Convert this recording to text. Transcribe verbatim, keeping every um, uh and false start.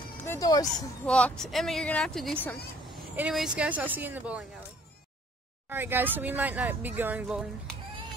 The door's locked. Emma, you're gonna have to do something. Anyways, guys, I'll see you in the bowling alley. Alright, guys, so we might not be going bowling.